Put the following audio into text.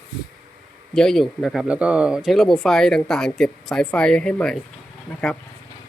เยอะอยู่นะครับ แล้วก็เช็คระบบไฟต่างๆ เก็บสายไฟให้ใหม่นะครับ